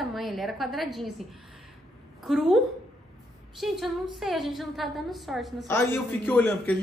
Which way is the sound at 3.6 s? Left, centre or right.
Centre.